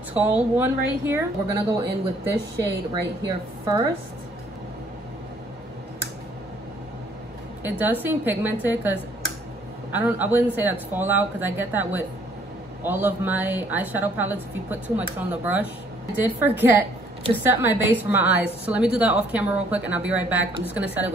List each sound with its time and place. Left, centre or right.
0.1 s a woman's voice: centre
3.3 s a woman's voice: centre
7.6 s a woman's voice: centre
9.9 s a woman's voice: centre